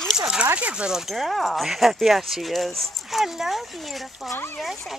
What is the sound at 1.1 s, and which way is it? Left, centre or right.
Speech, centre.